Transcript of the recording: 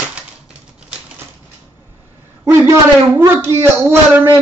We've got a rookie Letterman